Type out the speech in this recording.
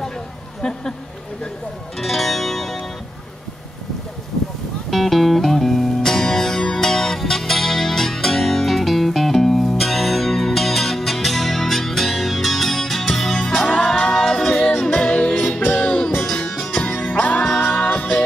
I've been made blue. I've been.